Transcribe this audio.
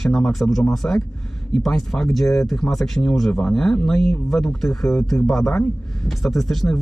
się na maksa dużo masek i państwa, gdzie tych masek się nie używa, nie? No i według tych badań statystycznych.